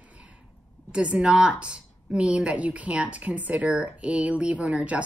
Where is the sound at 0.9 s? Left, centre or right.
Right.